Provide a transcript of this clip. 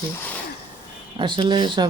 আসলে সব।